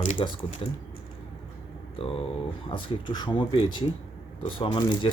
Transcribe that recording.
ভাবি কাজ করতেন। তো আজকে একটু সময় পেয়েছি, তো সো আমার নিজের।